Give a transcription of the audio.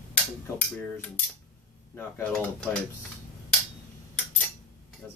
Drink a couple beers and knock out all the pipes. As